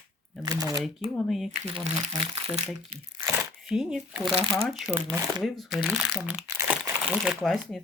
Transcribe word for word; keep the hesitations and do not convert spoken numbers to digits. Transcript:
Я думала, які вони, які вони, а це такі. Фінік, курага, чорнослив з горішками. Дуже класні.